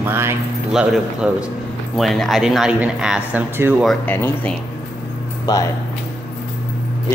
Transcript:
My load of clothes when I did not even ask them to or anything. But